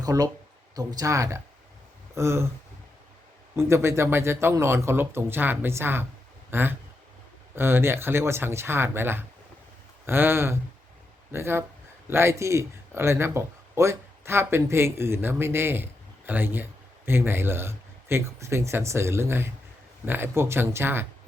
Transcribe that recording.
เคารพธงชาติอ่ะ เออ มึงจะเป็นทำไมจะต้องนอนเคารพธงชาติไม่ทราบนะ เออเนี่ยเขาเรียกว่าชังชาติไหมล่ะ เออ นะครับและไอ้ที่อะไรนะบอก โอ๊ยถ้าเป็นเพลงอื่นนะไม่แน่อะไรเงี้ยเพลงไหนเหรอเพลงสรรเสริญหรือไง นะไอ้พวกชังชาติ